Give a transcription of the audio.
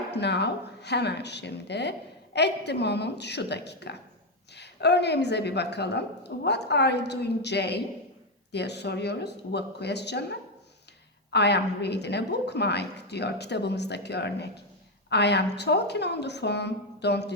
Now, hemen şimdi. At the moment, şu dakika. Örneğimize bir bakalım. What are you doing, Jane? Diye soruyoruz. What question? I am reading a book, Mike, diyor kitabımızdaki örnek. I am talking on the phone. Don't